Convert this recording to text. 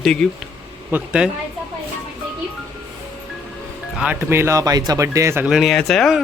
Gift बघताय. बायचा पहिला बर्थडे गिफ्ट. 8 मेला बाईचा बड्डे आहे, सगळ्यांनी यायचं आहे हा.